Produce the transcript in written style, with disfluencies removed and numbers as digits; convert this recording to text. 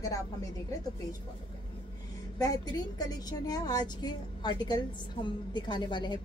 अगर आप हमें देख रहे हैं तो पेज फॉलो करिए। बेहतरीन कलेक्शन है, आज के आर्टिकल्स हम दिखाने वाले हैं।